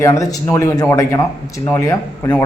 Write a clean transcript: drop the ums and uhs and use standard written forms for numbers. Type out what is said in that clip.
சின்ன ஒலி கொஞ்சம் உடைக்கணும். சின்ன ஒலியாக கொஞ்சம்.